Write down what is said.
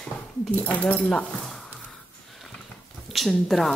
Di averla centrata.